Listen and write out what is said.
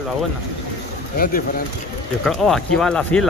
A una. Es diferente. Yo creo, oh, aquí va la fila.